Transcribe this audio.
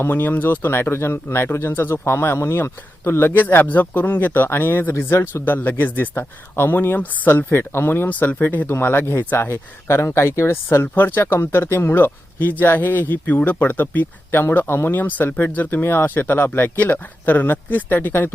Ammonium जो असतो, नायट्रोजनचा जो फॉर्म आहे अमोनियम, तो लगेच ॲब्झॉर्ब करून घेतं आणि रिझल्टसुद्धा लगेच दिसतात. अमोनियम सल्फेट हे तुम्हाला घ्यायचं आहे, कारण काही काही वेळेस सल्फरच्या कमतरतेमुळं ही जे आहे ही पिवळं पडतं पीक. त्यामुळं अमोनियम सल्फेट जर तुम्ही शेताला अप्लाय केलं तर नक्कीच त्या ठिकाणी.